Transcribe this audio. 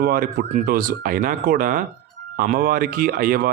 వారి పుట్టినరోజు అయినా కూడా అమ్మవారికి అయ్యవారి.